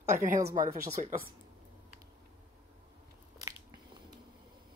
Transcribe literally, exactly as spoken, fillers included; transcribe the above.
I can handle some artificial sweetness.